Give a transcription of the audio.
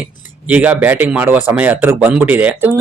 ಈಗ ಬ್ಯಾಟಿಂಗ್ ಮಾಡುವ ಸಮಯ ಹತ್ರಕ್ಕೆ ಬಂದ್ಬಿಟ್ಟಿದೆ.